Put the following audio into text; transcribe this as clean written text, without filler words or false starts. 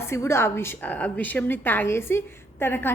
శివుడు ఆ విషయంని తాగేసి తన.